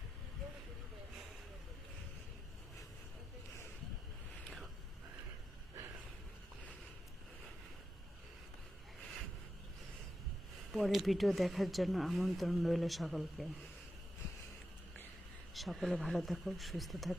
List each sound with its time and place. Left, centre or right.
10.7 s speech: centre
15.5 s speech: centre